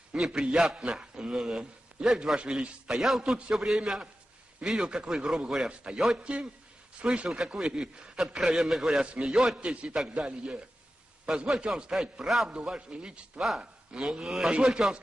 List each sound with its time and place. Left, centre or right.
0.1 s a man's voice: centre